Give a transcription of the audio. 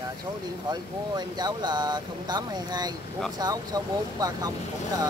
Số điện thoại của em cháu là 0822 466430, cũng là.